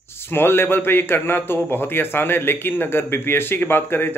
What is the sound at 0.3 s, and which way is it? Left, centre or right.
A man's voice, left.